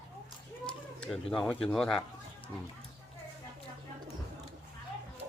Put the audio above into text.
เชิญพี่น้องมากินหมูกระทะ